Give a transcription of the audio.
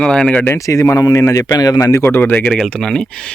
Narayana gardens. ఇది మనం నిన్న చెప్పాను కదా నందికోట దగ్గరికి వెళ్తున్నాను.